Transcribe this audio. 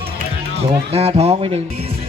โขกหน้าท้องไปหนึ่ง